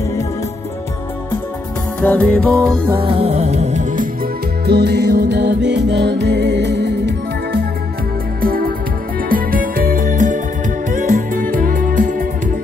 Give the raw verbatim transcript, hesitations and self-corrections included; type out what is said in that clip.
Kabe bomba, kore o gave gave.